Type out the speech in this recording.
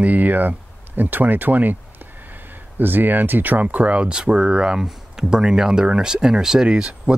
In 2020, as the anti-Trump crowds were burning down their inner cities, what